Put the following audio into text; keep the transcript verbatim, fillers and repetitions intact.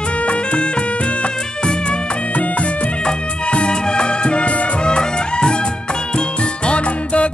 On the